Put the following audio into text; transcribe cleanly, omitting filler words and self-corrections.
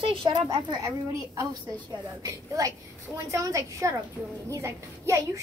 Say shut up after everybody else says shut up. Like, when someone's like, shut up, Julian, he's like, yeah, you.